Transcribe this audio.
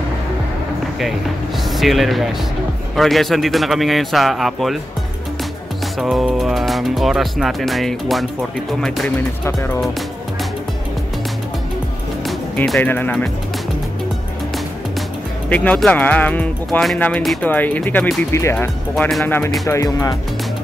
Okay, see you later, guys. Alright guys, nandito na kami ngayon sa Apple. So, ang oras natin ay 1:42. May 3 minutes pa pero hinintay na lang namin. Take note lang ha, ang kukuhanin namin dito ay hindi kami bibili ha. Kukuhanin lang namin dito ay yung